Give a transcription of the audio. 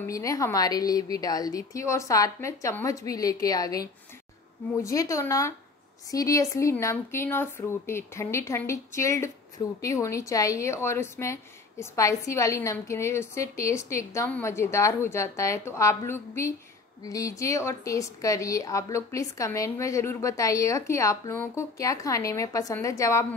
Mummy ने हमारे लिए भी डाल दी थी और साथ में चम्मच भी लेके आ गई। मुझे तो ना सीरियसली नमकीन और फ्रूटी, ठंडी ठंडी चिल्ड फ्रूटी होनी चाहिए और उसमें स्पाइसी वाली नमकीन है, उससे टेस्ट एकदम मज़ेदार हो जाता है। तो आप लोग भी लीजिए और टेस्ट करिए। आप लोग प्लीज़ कमेंट में ज़रूर बताइएगा कि आप लोगों को क्या खाने में पसंद है। जब आप।